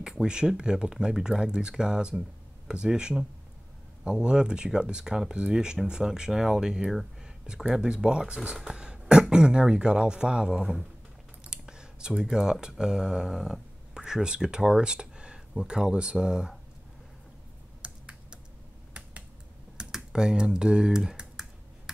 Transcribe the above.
We should be able to maybe drag these guys and position them. I love that you got this kind of positioning functionality here. Just grab these boxes. Now you've got all five of them. So we got pretty sure it's guitarist. We'll call this band dude.